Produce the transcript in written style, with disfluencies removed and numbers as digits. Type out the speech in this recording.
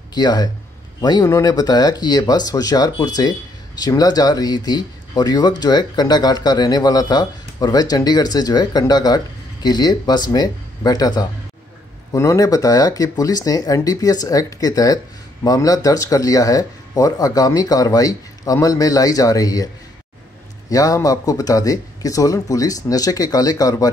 किया है। वहीं उन्होंने बताया कि ये बस होशियारपुर से शिमला जा रही थी और युवक जो है कंडाघाट का रहने वाला था और वह चंडीगढ़ से जो है कंडाघाट के लिए बस में बैठा था। उन्होंने बताया कि पुलिस ने NDPS act के तहत मामला दर्ज कर लिया है और आगामी कार्रवाई अमल में लाई जा रही है। यहाँ हम आपको बता दें कि सोलन पुलिस नशे के काले कारोबारी।